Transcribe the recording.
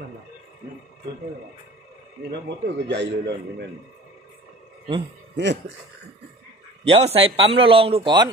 นี่นะมอเตอร์ก็ใหญ่เลยแล้วนี่แม่น เดี๋ยวใส่ปั๊มแล้วลองดูก่อน